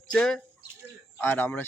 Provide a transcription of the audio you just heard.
আর আমরা।